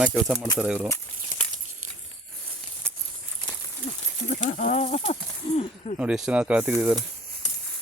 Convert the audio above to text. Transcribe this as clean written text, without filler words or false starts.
ಕೆಲಸ ಮಾಡ್ತಾರೆ ಇವರು. ನೋಡಿ, ಎಷ್ಟು ಚೆನ್ನಾಗಿ ಕಳೆ ತೆಗೆದಿದ್ದಾರೆ.